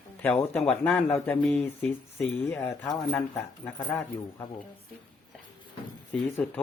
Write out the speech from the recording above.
แถวจังหวัดน่านเราจะมีสีท้าวอนันตนคราชอยู่ครับผม ศรีสุทโธ